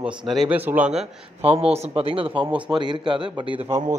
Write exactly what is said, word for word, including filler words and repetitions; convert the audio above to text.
House. நிறைய பேர் சொல்லுவாங்க ஃபார்ம் ஹவுஸ்னு பார்த்தீங்கன்னா அது ஃபார்ம் ஹவுஸ் மாதிரி இருக்காது. பட் இது ஃபார்ம் ஹவுஸ்.